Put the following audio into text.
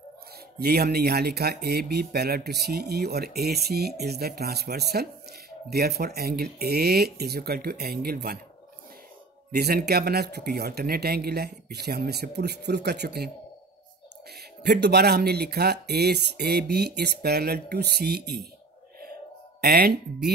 यही हमने यहाँ लिखा AB parallel to CE और AC is the transversal, therefore angle A is equal to angle 1। Reason क्या बना, क्योंकि ये अल्टरनेट एंगल है, पिछले हम इसे प्रूफ कर चुके हैं। फिर दोबारा हमने लिखा AB is parallel to CE and B।